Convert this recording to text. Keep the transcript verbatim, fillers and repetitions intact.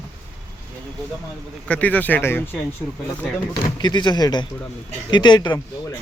कितीचा सेट आहे? दोनशे ऐंशी रुपयाला सेट आहे. कितीचा सेट आहे? किती आहे ड्रम?